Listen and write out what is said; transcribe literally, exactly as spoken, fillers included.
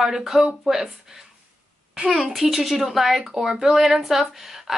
How to cope with teachers you don't like or bullying and stuff.